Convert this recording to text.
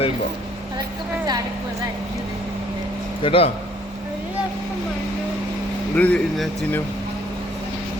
അതൊക്കെ ഇപ്പൊ ചാടിപ്പോയതാ. കേട്ടോ, ഇവിടെ ഇരുന്നേ ചിന്നു.